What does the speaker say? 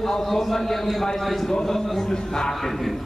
Auch kommen bei ihrem Preis besonders gutes Parken.